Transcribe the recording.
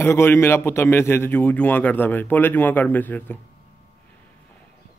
ویکھو جی، میرا پتر میرے سر تے جوواں کڈھدا پیا۔ بھولے، جوواں کڈھ میرے سر توں۔